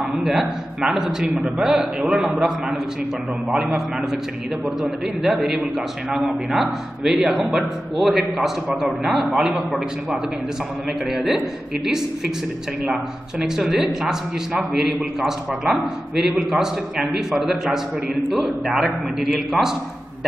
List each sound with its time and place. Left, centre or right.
0.0 s a man's voice: centre
11.1 s a man's voice: centre
12.8 s a man's voice: centre